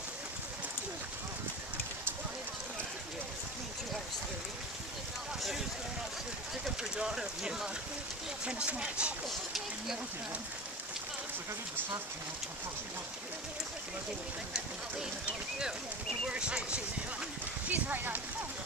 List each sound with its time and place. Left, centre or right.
6.6 s speech: centre
16.3 s speech: centre
17.6 s speech: right